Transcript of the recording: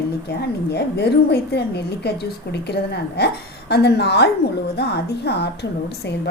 நெல்லிக்காய் நீங்கள் வெறும் வயிற்றுல நெல்லிக்காய் ஜூஸ் குடிக்கிறதுனால அந்த நாள் முழுவதும் அதிக ஆற்றலோடு செயல்பட.